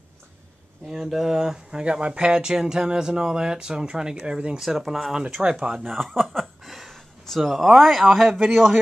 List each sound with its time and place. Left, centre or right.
0.8 s speech: centre
4.6 s speech: centre
5.4 s speech: centre
5.9 s a sound: centre
7.6 s speech: centre